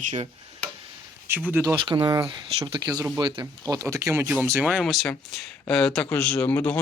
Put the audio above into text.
Чи буде дошка на щоб таке зробити. От, отаким ділом займаємося. Також медогон.